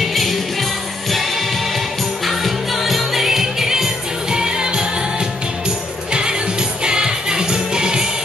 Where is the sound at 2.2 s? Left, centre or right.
Centre.